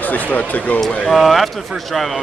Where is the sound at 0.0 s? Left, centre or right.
Left.